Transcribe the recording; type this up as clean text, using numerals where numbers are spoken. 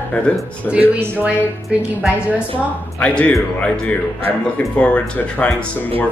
It is. Do you enjoy drinking Baijiu as well? I do. I'm looking forward to trying some more